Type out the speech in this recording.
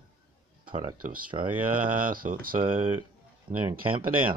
Product of Australia, thought so. And they're in Camperdown.